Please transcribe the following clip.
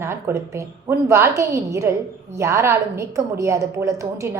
நான் கொடுப்பேன். உன் வாழ்க்கையின் இருள் யாராலும் நீக்க முடியாது போல தோன்றினாலும்.